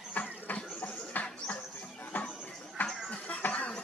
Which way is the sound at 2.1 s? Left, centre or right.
Left.